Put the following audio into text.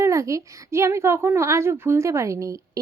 লাগে যে আমি কখনো আজও ভুলতে পারিনি।